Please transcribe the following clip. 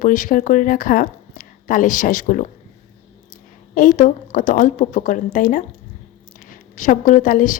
পরিষ্কার করে রাখা তালের শাঁসগুলো। এই তো কত অল্প উপকরণ, তাই না? সবগুলো তালের।